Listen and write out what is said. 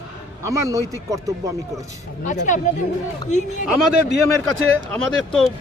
আমার নৈতিক কর্তব্য আমি করেছি। আমাদের ডিএমের কাছে আমাদের তো।